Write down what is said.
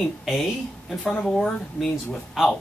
A in front of a word means without.